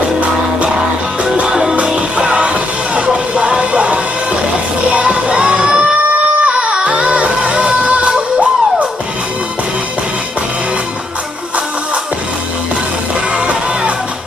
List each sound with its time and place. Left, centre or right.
1.5 s music: centre; by 8.1 s right